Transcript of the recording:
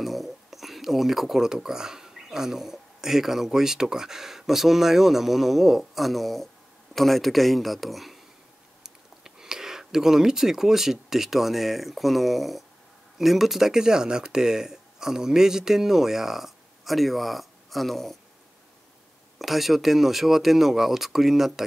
大御心とか陛下のご意志とか、そんなようなものを唱えときゃいいんだと。でこの三井光子って人はね、この念仏だけじゃなくて、明治天皇やあるいは大正天皇、昭和天皇がお作りになった。